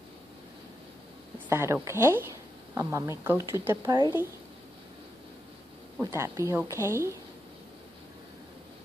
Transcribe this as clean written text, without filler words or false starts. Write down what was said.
Is that okay? A mommy go to the party? Would that be okay?